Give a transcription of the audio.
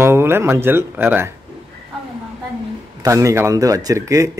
மாவுல மஞ்சள் வேற தண்ணி கலந்து வச்சிருக்கு.